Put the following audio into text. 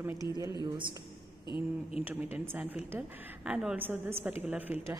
Material used in intermittent sand filter, and also this particular filter.